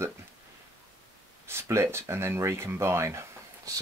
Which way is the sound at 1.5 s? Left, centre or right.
Right.